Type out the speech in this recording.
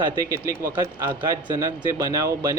સાથે કેટલીક વખત આઘાતજનક જે બનાવો બને.